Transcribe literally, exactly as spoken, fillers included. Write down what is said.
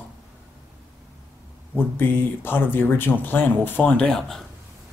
would be part of the original plan. We'll find out.